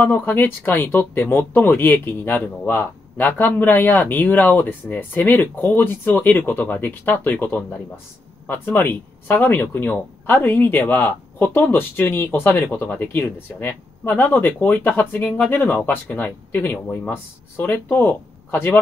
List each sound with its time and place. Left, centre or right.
0.0 s speech: left